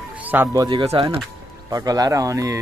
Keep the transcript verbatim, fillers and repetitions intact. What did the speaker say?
सात बजेको छ होइन, टक्क लाएर। अनि।